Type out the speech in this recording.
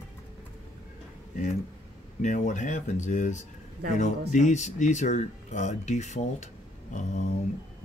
And now what happens is, you know, these are default.